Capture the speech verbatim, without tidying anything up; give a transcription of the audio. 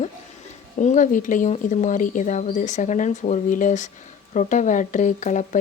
உங்கள் வீட்லேயும் இது மாதிரி ஏதாவது second hand four wheelers, rotavator, கலப்பை.